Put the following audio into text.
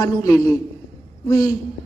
Manulele. Weh.